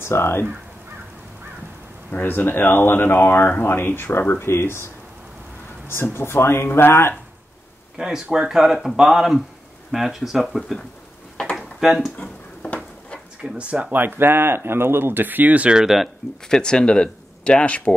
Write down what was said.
Side. There is an L and an R on each rubber piece. Simplifying that. Okay, square cut at the bottom. Matches up with the vent. It's going to set like that, and the little diffuser that fits into the dashboard.